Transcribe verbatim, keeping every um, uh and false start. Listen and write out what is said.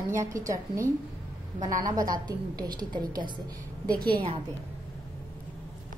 धनिया की चटनी बनाना बताती हूँ टेस्टी तरीके से। देखिए यहाँ पे।